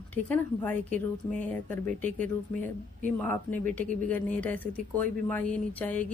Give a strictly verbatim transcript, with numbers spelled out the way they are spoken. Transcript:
ठीक है ना, भाई के रूप में या अगर बेटे के रूप में भी माँ अपने बेटे के बगैर नहीं रह सकती। कोई भी माँ ये नहीं चाहेगी।